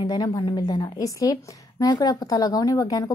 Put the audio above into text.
भन्न मिल्दैन। यसले नयाँ कुरा पत्ता लगाउने वा ज्ञानको।